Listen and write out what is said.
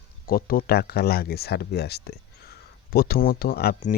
কত টাকা লাগে সার্বিয়া আসতে? প্রথমত আপনি